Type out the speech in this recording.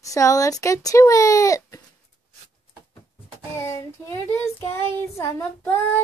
So let's get to it. And here it is, guys. I'm a